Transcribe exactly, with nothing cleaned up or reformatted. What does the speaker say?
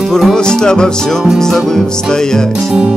Просто обо всем забыв стоять.